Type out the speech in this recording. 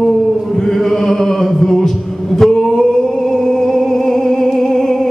Dos.